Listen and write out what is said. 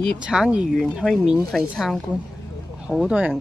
業產業園可以免費參觀，好多人。